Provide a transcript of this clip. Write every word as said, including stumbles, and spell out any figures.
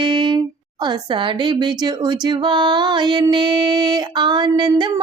અષાઢી બીજ ઉજવાયને આનંદ.